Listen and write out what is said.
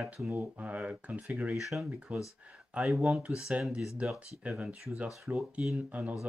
Matomo configuration, because I want to send this dirty event users flow in another